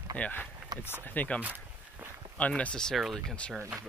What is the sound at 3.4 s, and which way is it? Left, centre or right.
Speech, centre.